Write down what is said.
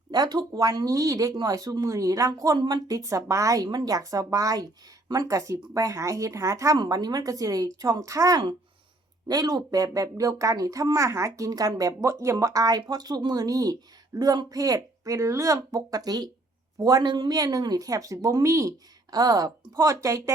แล้วทุกวันนี้เด็กน้อยซุมื้อนี้ลางคนมันติดสบาย มันอยากสบาย มันก็สิไปหาเฮ็ดหาทำ บัดนี้มันก็สิได้ช่องทางในรูปแบบแบบเดียวกันนี่ ทำมาหากินกันแบบบ่เอี้ยมบ่อาย เพราะซุมื้อนี้เรื่องเพศเป็นเรื่องปกติ ผัวหนึ่งเมียหนึ่งนี่แทบสิบ่มี พอใจแต่